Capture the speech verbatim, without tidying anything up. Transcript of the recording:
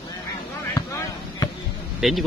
Điểm cho.